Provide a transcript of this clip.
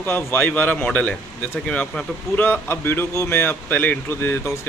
का Y12 model है। जैसा कि मैं आपको यहाँ पे पूरा अब वीडियो को मैं अब पहले इंट्रो दे देता हूँ, उसके।